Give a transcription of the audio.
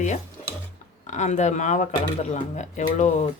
அந்த மாவை கலந்துடலாங்க. எவ்வளோ